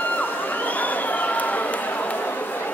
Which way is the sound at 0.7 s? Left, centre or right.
Left.